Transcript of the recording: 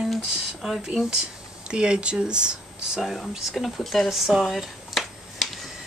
And I've inked the edges, so I'm just going to put that aside.